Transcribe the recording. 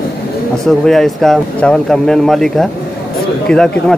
अशोक भैया इसका चावल का मेन मालिक है। किधर कितना?